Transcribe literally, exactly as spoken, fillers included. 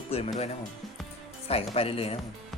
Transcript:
ปืนมาด้วยนะผม ใส่เข้าไปได้เลยนะผม